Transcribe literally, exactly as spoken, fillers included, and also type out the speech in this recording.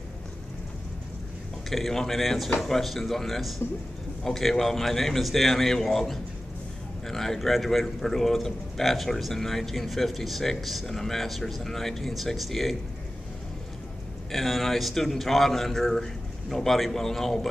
Okay, you want me to answer the questions on this? Okay, well, my name is Dan Awald, and I graduated from Purdue with a bachelor's in nineteen fifty-six and a master's in nineteen sixty-eight. And I student taught under, nobody will know, but